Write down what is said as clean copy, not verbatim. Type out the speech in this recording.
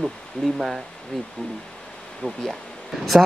Rp5.000.